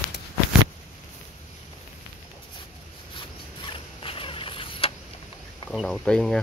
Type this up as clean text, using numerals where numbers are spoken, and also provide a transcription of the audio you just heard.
Con đầu tiên nha.